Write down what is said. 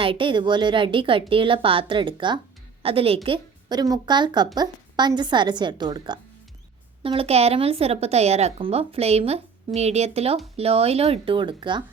ആയിട്ട് ഇതുപോലെ ഒരു അടി കട്ടിയുള്ള പാത്രം എടുക്കുക. അതിലേക്ക് ഒരു 3/4 കപ്പ് പഞ്ചസാര ചേർത്ത് കൊടുക്കുക. നമ്മൾ കാരമൽ സിറപ്പ് തയ്യാറാക്കുമ്പോൾ ഫ്ലെയിം മീഡിയത്തിലോ ലോയിലോ ഇട്ട് കൊടുക്കുക.